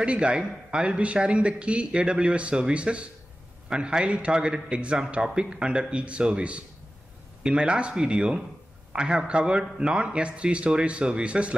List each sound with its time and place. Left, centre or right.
0.0 s a man's voice: centre